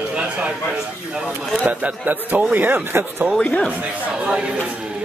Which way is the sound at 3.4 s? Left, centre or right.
Left.